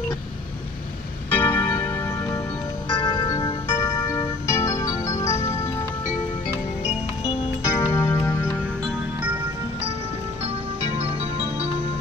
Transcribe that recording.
(no speech)